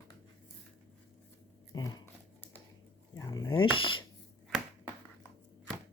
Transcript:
Yanlış.